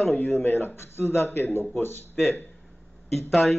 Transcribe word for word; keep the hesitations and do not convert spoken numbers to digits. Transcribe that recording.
の有名な靴だけ残して遺体。